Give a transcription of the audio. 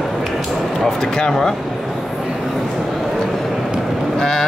Off the camera.